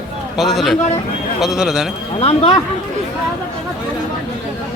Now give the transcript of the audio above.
কত তোলে? কত তোলে দেন?